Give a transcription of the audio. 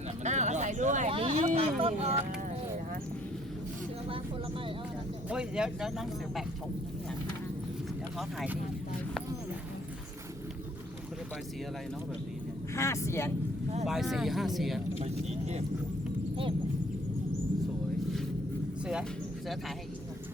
อ้าวใส่ด้วยนี่ โอ้ยเดี๋ยวน้องเสือแบกถงเนี่ยเดี๋ยวขอถ่ายนี่ เขาเรียกบายสีอะไรเนาะแบบนี้เนี่ย ห้าเสียน บายสีห้าเสียน ใบสีเทพ สวย เสือถ่ายให้อีก